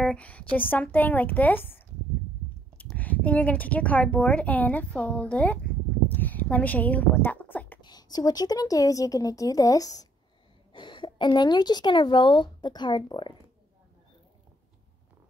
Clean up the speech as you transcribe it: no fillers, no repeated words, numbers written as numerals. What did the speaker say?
Just something like this. Then you're going to take your cardboard and fold it. Let me show you what that looks like. So what you're going to do is you're going to do this, and then you're just going to roll the cardboard.